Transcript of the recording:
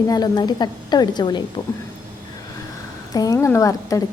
കഴിഞ്ഞാൽ ഒന്നായിട്ട് കട്ട പിടിച്ച പോലെ ആയിപ്പോവും. തേങ്ങ ഒന്ന് വറുത്തെടുക്കുക.